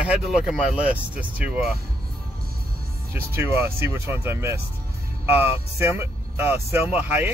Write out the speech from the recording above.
I had to look at my list just to see which ones I missed. Salma Hayek.